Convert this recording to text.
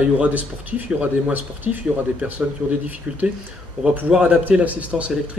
Il y aura des sportifs, il y aura des moins sportifs, il y aura des personnes qui ont des difficultés. On va pouvoir adapter l'assistance électrique.